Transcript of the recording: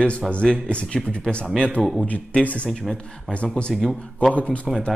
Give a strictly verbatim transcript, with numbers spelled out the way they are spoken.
Fazer esse tipo de pensamento ou de ter esse sentimento, mas não conseguiu, coloca aqui nos comentários.